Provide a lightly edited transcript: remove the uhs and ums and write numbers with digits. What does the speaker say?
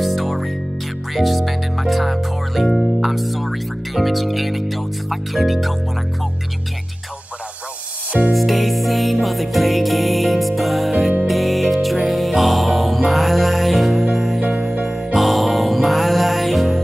Story, get rich, spending my time poorly. I'm sorry for damaging anecdotes. If I can't decode what I quote, then you can't decode what I wrote. Stay sane while they play games, but they've drained all my life, all my life.